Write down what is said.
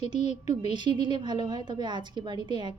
সেটি একটু বেশি দিলে ভালো হয়, তবে আজকে বাড়িতে এক।